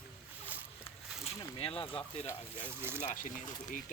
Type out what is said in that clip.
এখানে মেলা জাতের যেগুলো আসেনি, এইটা।